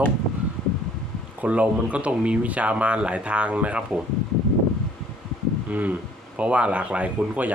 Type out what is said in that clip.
คนเรามันก็ต้องมีวิชามารหลายทางนะครับผม เพราะว่าหลากหลายคนก็อยาก